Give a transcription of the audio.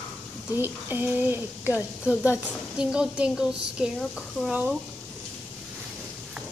D A good. So that's Dingle Dingle Scarecrow.